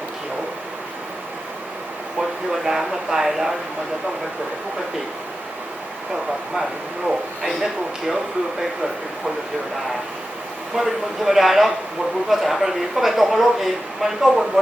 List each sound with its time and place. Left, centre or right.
2.5 s speech: centre
7.4 s speech: centre
10.8 s speech: centre